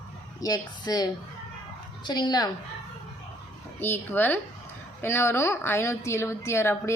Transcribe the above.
X, சரிங்களா? Equal என்ன வரும்? 576 அப்படியே.